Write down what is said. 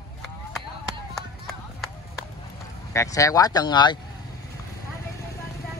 Kẹt xe quá chừng rồi.